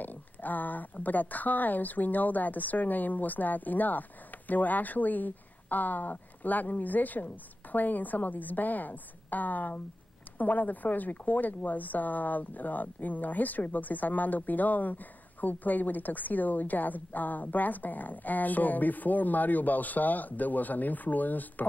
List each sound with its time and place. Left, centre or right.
0.0 s speech: left